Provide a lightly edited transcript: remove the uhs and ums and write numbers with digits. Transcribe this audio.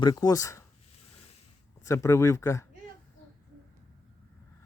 Абрикос. Це прививка.